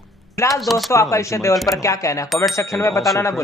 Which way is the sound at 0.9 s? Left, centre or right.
Left.